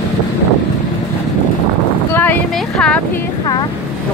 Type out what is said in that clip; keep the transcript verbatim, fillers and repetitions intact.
ไกลไหมคะพี่คะ?